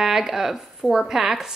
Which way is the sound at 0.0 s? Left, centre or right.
Centre.